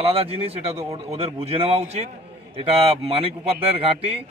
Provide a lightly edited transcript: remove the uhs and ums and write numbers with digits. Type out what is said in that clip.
আলাদা জিনিস, এটা তো ওদের বুঝে নেওয়া উচিত। এটা মানিক উপাধ্যায়ের ঘাঁটি।